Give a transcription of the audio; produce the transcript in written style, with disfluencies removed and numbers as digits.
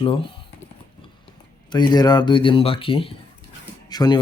তো ঈদের আর 2 দিন বাকি, শনিবার।